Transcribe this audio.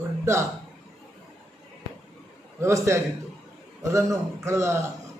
ದೊಡ್ಡ ವ್ಯವಸ್ಥೆಯಾಗಿತ್ತು. ಅದನ್ನು ಕಳೆದ.